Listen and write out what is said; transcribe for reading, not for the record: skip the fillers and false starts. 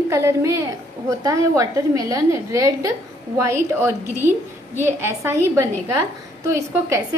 Colour में होता है watermelon, red, white और ग्रीन, ये ऐसा ही बनेगा। तो इसको कैसे